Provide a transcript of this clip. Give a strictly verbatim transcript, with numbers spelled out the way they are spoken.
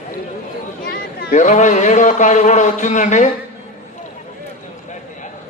ఇరవై ఏడవ కాడి కూడా వచ్చిందండి.